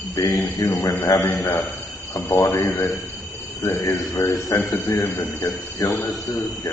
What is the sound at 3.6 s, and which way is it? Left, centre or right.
Speech, left.